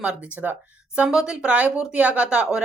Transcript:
മർദ്ദിച്ചത്. സംഭവത്തിൽ പ്രായപൂർത്തിയാകാത്ത